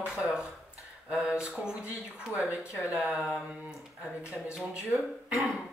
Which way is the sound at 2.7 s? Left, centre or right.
Left.